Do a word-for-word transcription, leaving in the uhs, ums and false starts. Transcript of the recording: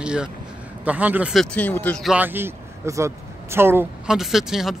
Here, the hundred fifteen with this dry heat is a total hundred fifteen,